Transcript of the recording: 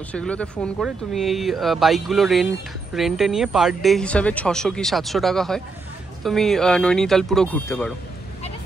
সেগুলোতে ফোন করে তুমি এই বাইকগুলো রেন্টে নিয়ে পার ডে হিসাবে 600 কি 700 টাকা হয়, তুমি নৈনিতাল পুরো ঘুরতে পারো।